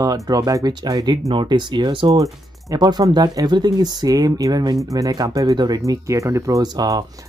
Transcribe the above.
Drawback which I did notice here. So apart from that, everything is same even when I compare with the Redmi K20 Pro's.